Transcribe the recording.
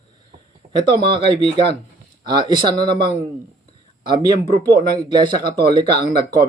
Ito mga kaibigan, isa na namang miyembro po ng Iglesia Katolika ang nag-comment.